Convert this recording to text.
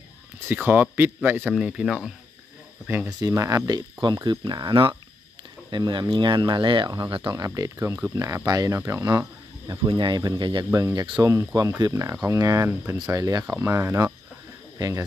ຊິຂໍປິດໄວ້ສ່ຳນີ້ພີ່ນ້ອງ. ບ່າວແພງກໍຊິມາອັບເດດຄວາມຄືບໜ້າເນາະ. ໃນເມື່ອມີງານມາແລ້ວ ເຮົາກໍຕ້ອງອັບເດດຄວາມຄືບໜ້າໄປເນາະພີ່ນ້ອງເນາະ. ແລະຜູ້ໃຫຍ່ເພິ່ນກໍຢາກເບິ່ງຢາກຊົມຄວາມຄືບໜ້າຂອງງານ ເພິ່ນຊ່ອຍເຫຼືອເຂົ້າມາເນາະ. ແພງກໍ